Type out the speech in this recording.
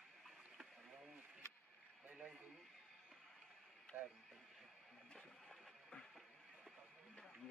Bay lên xuống.